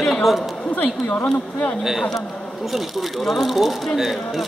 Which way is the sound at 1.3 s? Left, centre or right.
Left.